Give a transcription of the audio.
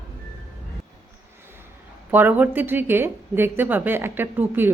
পরবর্তী ট্রিকে দেখতে পাবে একটা টুপি।